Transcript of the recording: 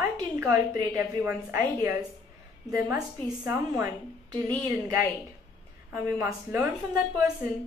To incorporate everyone's ideas, there must be someone to lead and guide, and we must learn from that person.